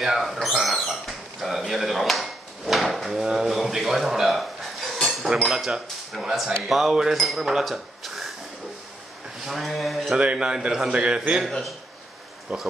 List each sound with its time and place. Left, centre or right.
0.0 s a sound: centre
5.3 s a man's voice: centre
9.4 s speech: centre
10.1 s a man's voice: centre
12.5 s speech: centre